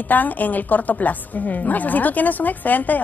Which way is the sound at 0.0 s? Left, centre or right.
Left.